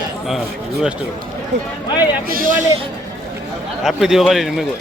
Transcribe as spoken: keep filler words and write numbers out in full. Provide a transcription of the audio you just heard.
ಹಾಂ, ಇವು ಎಷ್ಟು? ಹ್ಯಾಪಿ ದೀಪಾವಳಿ ನಿಮಗೂ.